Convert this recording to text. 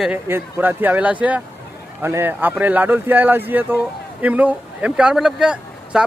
એ પુરાથી આવેલા છે અને આપણે લાડોલથી આવેલા છીએ. તો એમનું એમ કહેવાનો મતલબ કે.